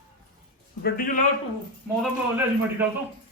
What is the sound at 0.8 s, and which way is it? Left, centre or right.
Speech, left.